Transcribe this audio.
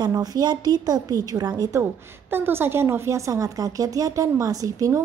Novia di tepi jurang itu. Tentu saja Novia sangat kaget ya dan masih bingung.